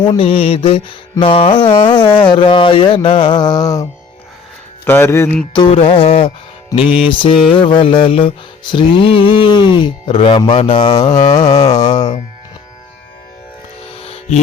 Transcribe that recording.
నీదే నారాయణ. తరింతురా నీ సేవలలో శ్రీ రమణ.